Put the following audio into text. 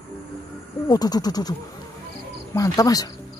Waduh, duh, duh, duh. Mantap, Mas.